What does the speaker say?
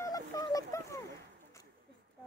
Like that, like that.